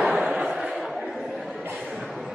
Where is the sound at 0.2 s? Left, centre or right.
Right.